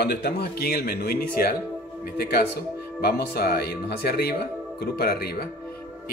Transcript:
Cuando estamos aquí en el menú inicial, en este caso, vamos a irnos hacia arriba, cruz para arriba.